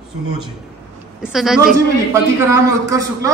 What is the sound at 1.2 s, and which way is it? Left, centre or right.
A woman's voice, centre.